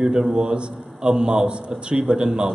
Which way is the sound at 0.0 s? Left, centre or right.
Centre.